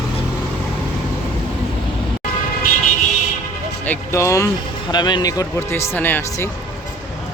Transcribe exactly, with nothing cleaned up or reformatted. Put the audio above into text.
একদম হারামের নিকটবর্তী স্থানে আসছি।